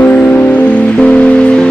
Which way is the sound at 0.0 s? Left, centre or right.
Left.